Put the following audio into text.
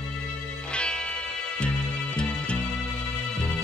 (no speech)